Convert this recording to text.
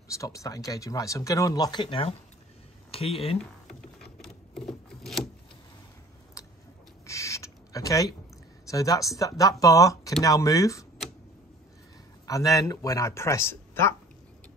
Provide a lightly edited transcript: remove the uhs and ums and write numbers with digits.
Stops that engaging. Right, so I'm going to unlock it now. Key in. Okay, so that's that bar can now move. And then when I press that